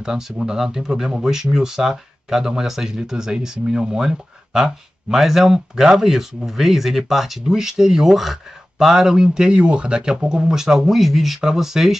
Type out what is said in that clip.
Entrar no segundo andar, não tem problema, eu vou esmiuçar cada uma dessas letras aí, desse mnemônico, tá? Mas grava isso, o Waze, ele parte do exterior para o interior. Daqui a pouco eu vou mostrar alguns vídeos para vocês.